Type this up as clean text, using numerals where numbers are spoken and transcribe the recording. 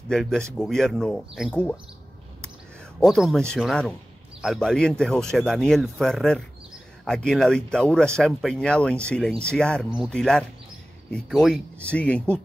Del desgobierno en Cuba. Otros mencionaron al valiente José Daniel Ferrer, a quien la dictadura se ha empeñado en silenciar, mutilar y que hoy sigue injustamente.